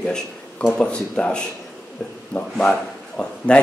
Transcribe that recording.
Kapacitásnak már a